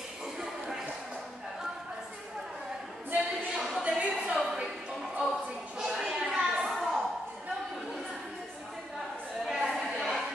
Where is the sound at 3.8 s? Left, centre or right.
Right.